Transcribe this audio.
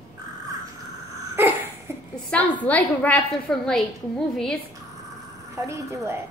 It sounds like a raptor from like movies. How do you do it?